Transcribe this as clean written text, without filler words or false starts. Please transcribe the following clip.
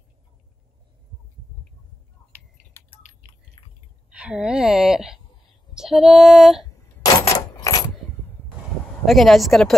All right, ta-da! Okay, now I just got to put